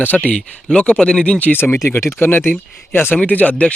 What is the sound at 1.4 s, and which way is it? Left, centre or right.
Speech, left.